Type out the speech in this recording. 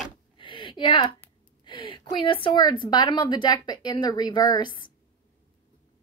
Yeah. Queen of Swords, bottom of the deck, but in the reverse.